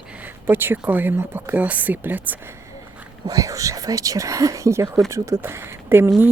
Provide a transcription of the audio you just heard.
Почекаємо, поки осипляться. Ой, вже вечір. Я ходжу тут, темніє.